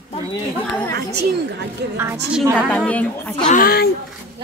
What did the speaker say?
A chinga, hay que ver. A chinga también. A chinga.